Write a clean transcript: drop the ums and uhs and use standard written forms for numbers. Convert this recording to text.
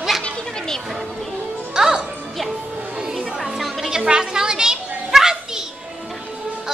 We're thinking of a name for him. Oh! Yes. He's a frost talon. But he a frost talon name? Frosty!